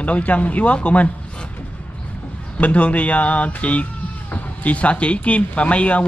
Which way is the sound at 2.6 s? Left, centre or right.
Left.